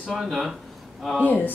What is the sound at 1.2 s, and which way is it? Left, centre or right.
Speech, left.